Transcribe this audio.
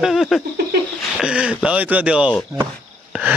लाओ इसको दिखाओ।